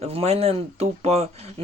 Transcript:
В мене тупо.